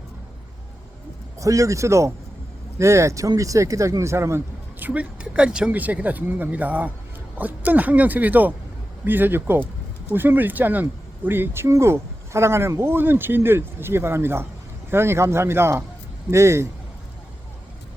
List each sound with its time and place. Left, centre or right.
1.4 s speech: right
4.8 s speech: centre; by 16.6 s right